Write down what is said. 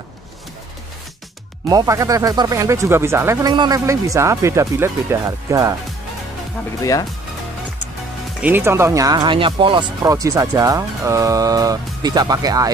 Mau pakai reflektor PNP juga bisa, leveling non leveling bisa, beda bilet beda harga. Nah, begitu ya. Ini contohnya hanya polos Proji saja, tidak pakai.